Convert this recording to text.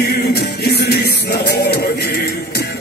І злість на ворогів.